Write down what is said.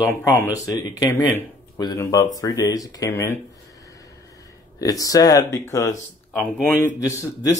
On promise, it came in within about 3 days. It came in. It's sad because I'm going. This